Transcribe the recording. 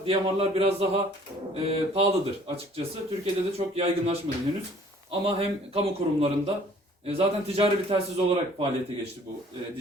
DMR'lar biraz daha pahalıdır açıkçası. Türkiye'de de çok yaygınlaşmadı henüz. Ama hem kamu kurumlarında zaten ticari bir telsiz olarak faaliyete geçti bu.